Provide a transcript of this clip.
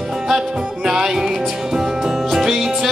At night, streets.